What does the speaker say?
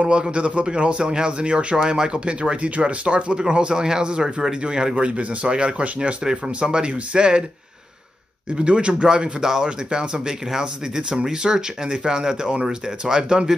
And welcome to the Flipping and Wholesaling Houses in New York show. I am Michael Pinter, where I teach you how to start flipping or wholesaling houses, or if you're already doing, how to grow your business. So I got a question yesterday from somebody who said they've been doing some driving for dollars. They found some vacant houses. They did some research, and they found out the owner is dead. So I've done